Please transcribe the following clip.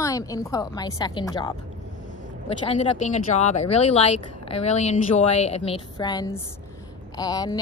In quote, my second job, which ended up being a job I really like, I really enjoy. I've made friends, and